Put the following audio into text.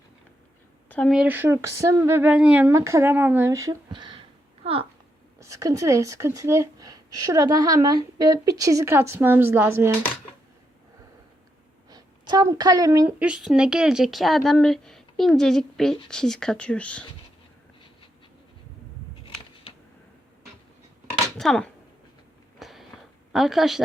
Tam yeri şu kısım ve ben yanıma kalem almamışım. Ha, sıkıntı değil, sıkıntı değil. Şurada hemen böyle bir çizik atmamız lazım yani. Tam kalemin üstüne gelecek yerden bir incecik bir çizik atıyoruz. Tamam. Arkadaşlar.